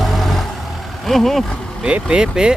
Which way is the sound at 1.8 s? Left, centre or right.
Right.